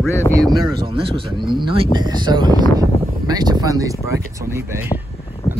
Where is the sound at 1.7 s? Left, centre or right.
Centre.